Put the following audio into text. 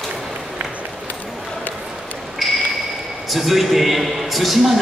続いて対馬。